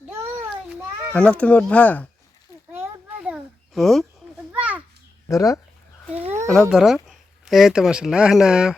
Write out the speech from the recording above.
আহনাফ, তুমি উঠবা? হুম, ধরো আহনাফ, ধরো। এই তো মাশাআল্লাহ আহনাফ।